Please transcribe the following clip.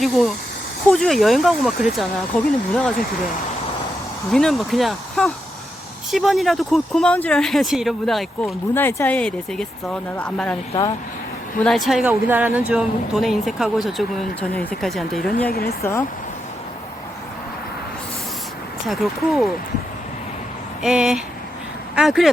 그리고 호주에 여행 가고 막 그랬잖아. 거기는 문화가 좀 그래. 우리는 뭐 그냥 10원이라도 고마운 줄 알아야지 이런 문화가 있고, 문화의 차이에 대해서 얘기했어. 나는 아무 말 안 했다. 문화의 차이가 우리나라는 좀 돈에 인색하고 저쪽은 전혀 인색하지 않다 이런 이야기를 했어. 자, 그렇고 아, 그래.